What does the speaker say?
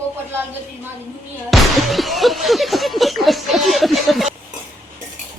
પોપટલાલ ગતિ મારી દુનિયા.